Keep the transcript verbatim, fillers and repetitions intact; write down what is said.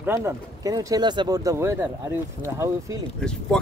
Brandon, can you tell us about the weather? Are you how you feeling? It's fucking.